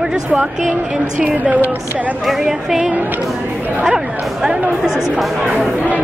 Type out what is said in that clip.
We're just walking into the little setup area thing. I don't know what this is called.